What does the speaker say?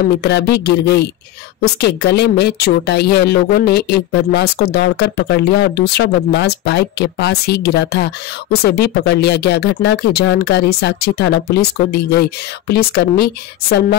मित्रा भी गिर गई, उसके गले में चोट आई है। लोगों ने एक बदमाश को दौड़कर पकड़ लिया और दूसरा बदमाश बाइक के पास ही गिरा था, उसे भी पकड़ लिया गया। घटना की जानकारी साकची थाना पुलिस को दी गई। पुलिसकर्मी सलमा।